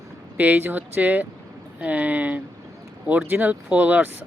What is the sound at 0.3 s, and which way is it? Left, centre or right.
Speech, centre.